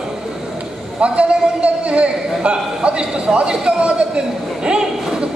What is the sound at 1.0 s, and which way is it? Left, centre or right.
A man's voice, right.